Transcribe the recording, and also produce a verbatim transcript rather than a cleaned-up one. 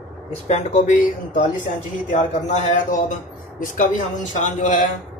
इस पैंट को भी उनतालीस इंच ही तैयार करना है। तो अब इसका भी हम निशान जो है।